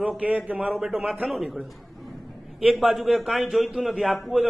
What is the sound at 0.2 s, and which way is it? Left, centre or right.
Speech, right.